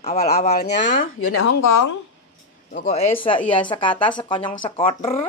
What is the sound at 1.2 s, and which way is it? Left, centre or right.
Speech, left.